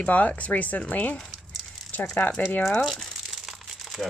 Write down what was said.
Box recently. Check that video out. Yeah.